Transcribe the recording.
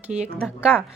एक धक्का.